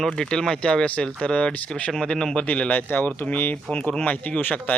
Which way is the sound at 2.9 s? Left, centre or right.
Left.